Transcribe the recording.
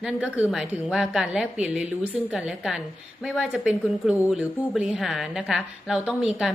นั่นก็คือหมายถึงว่าการแลกเปลี่ยนเรียนรู้ซึ่งกันและกัน ไม่ว่าจะเป็นคุณครูหรือผู้บริหารนะคะ เราต้องมีการ